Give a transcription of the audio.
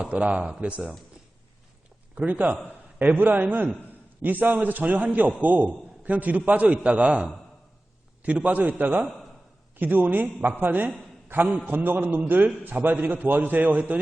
왔더라 그랬어요. 그러니까 에브라임은 이 싸움에서 전혀 한 게 없고 그냥 뒤로 빠져 있다가 기드온이 막판에 강 건너가는 놈들 잡아야 되니까 도와주세요 했더니.